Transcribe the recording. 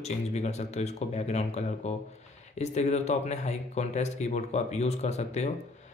Change भी कर सकते हो इसको, बैकग्राउंड कलर को। इस तरीके दोस्तों अपने high contrast keyboard को आप यूज़ कर सकते हो।